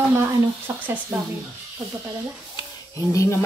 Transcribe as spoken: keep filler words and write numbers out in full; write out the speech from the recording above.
Ma, ano, success ba ang pagpapadala? Hindi naman.